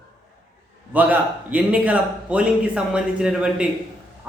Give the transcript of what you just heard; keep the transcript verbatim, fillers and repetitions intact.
ఒక ఎన్నికల పోలింగ్కి సంబంధించినటువంటి.